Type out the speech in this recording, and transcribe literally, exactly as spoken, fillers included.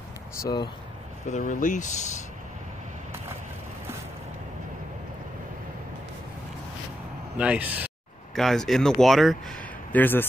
So for the release, nice. Guys, in the water, there's a